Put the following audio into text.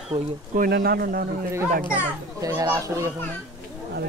কই না, না না না, ডাক। হ্যাঁ, আসলে গেছে।